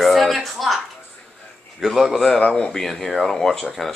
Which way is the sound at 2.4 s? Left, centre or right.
Left.